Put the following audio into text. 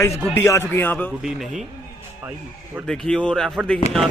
Guys गुड्डी आ चुकी है यहाँ पे, गुड्डी नहीं आई। और देखिए और एफर्ट देखिए यहाँ।